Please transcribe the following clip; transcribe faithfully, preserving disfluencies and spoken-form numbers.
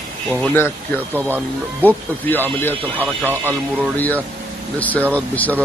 وهناك طبعا بطء في عمليات الحركة المرورية للسيارات بسبب.